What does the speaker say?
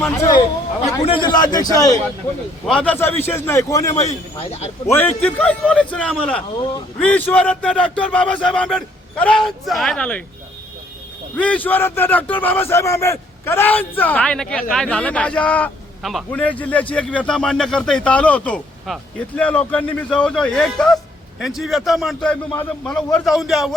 माणसं आहे. मी पुणे जिल्हा अध्यक्ष आहे. वादाचा विषयच नाही. कोण आहे माई? वैयक्तिक काहीच बोलायचं नाही आम्हाला. विश्वरत्न डॉक्टर बाबासाहेब आंबेडकरांचा. काय झालंय? विश्वरत्न डॉक्टर बाबासाहेब आंबेडकरांचा. काय नक्की काय झालं मी काय? माझ्या थांबा. पुणे जिल्ह्याची एक व्यथा मांडण्याकरता इथं आलो होतो. इथल्या लोकांनी मी जवळजवळ एक तास यांची व्यथा मांडतोय. मी माझं मला वर जाऊन द्या.